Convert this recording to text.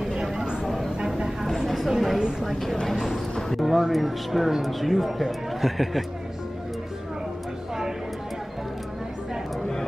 Learning experience you've picked.